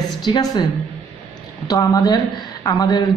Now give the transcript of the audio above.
ঠিক আছে? তো আমাদের।